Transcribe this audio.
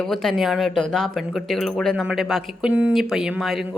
തന്നെയാണ് കേട്ടോ. ഇതാ പെൺകുട്ടികളുടെ കൂടെ നമ്മുടെ ബാക്കി കുഞ്ഞി പയ്യന്മാരും.